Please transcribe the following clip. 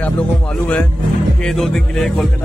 आप लोगों को मालूम है कि 2 दिन के लिए कोलकाता।